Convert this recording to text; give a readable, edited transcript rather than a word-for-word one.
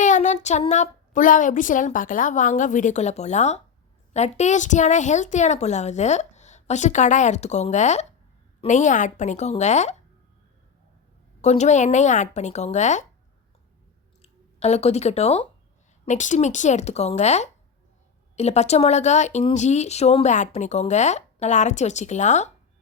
சுவையான சன்னா புலாவை எப்படி செய்யலாம்னு பார்க்கலாம். வாங்க வீடியோக்குள்ளே போகலாம். நல்லா டேஸ்டியான ஹெல்த்தியான புலாவ் இது. ஃபஸ்ட்டு கடாய் எடுத்துக்கோங்க. நெய்யை ஆட் பண்ணிக்கோங்க. கொஞ்சமாக எண்ணெயும் ஆட் பண்ணிக்கோங்க. நல்லா கொதிக்கட்டும். நெக்ஸ்ட்டு மிக்ஸி எடுத்துக்கோங்க. இதில் பச்சை மிளகா, இஞ்சி, சோம்பு ஆட் பண்ணிக்கோங்க. நல்லா அரைச்சி வச்சுக்கலாம்.